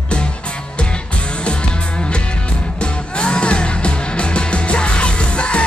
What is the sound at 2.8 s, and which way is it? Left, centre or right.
Music, centre.